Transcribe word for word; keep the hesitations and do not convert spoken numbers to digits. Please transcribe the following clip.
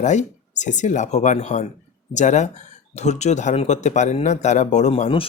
তারাই শেষে লাভবান হন। যারা ধৈর্য ধারণ করতে পারেন না, তারা বড় মানুষ।